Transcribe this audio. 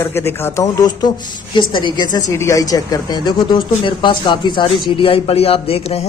करके दिखाता हूं दोस्तों किस तरीके से CDI check करते हैं। देखो दोस्तों, मेरे पास काफ़ी सारी CDI पड़ी, आप देख रहे हैं।